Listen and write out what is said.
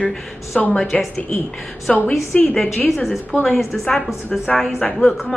So much as to eat. So we see that Jesus is pulling his disciples to the side. He's like, look, come on.